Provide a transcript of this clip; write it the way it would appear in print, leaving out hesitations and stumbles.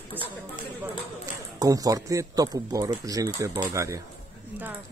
Вписва в отбора. Комфорт ли е топ отбора при жените в България? Да.